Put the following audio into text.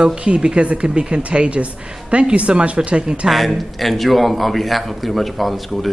Key because it can be contagious. Thank you so much for taking time. And Jewel, on behalf of Cleveland Metropolitan School